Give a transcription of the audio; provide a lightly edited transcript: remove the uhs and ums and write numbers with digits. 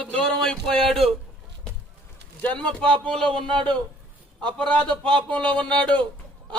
దూరం అయిపోయాడు, జన్మ పాపంలో ఉన్నాడు, అపరాధ పాపంలో ఉన్నాడు.